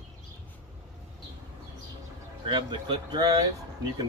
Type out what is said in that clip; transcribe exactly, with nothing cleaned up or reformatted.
Grab the clip drive, and you can